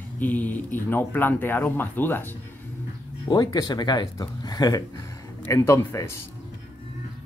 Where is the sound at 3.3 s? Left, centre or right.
Left.